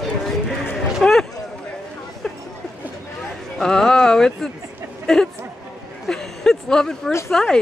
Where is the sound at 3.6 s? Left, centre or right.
Centre.